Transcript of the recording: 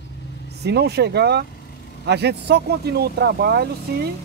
Se não chegar, a gente só continua o trabalho se